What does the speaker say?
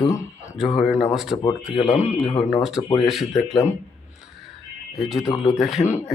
জোহরের নামাজটা পড়তে গেলাম, জোহরের নামাজটা পড়ে এসে দেখলাম এই জুতোগুলো দেখেন।